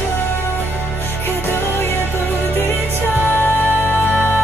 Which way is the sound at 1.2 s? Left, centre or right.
Left.